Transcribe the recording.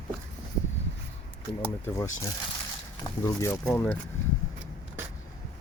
Tu mamy te właśnie drugie opony.